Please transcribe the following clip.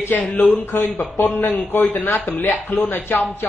ចេះលូនឃើញប្រពន្ធនឹងអង្គុយទៅណាទម្លាក់ខ្លួនឲ្យចំ។